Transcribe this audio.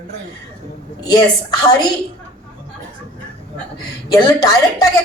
S, ಹರಿ ಎಲ್ಲ direct ಆಗಿ.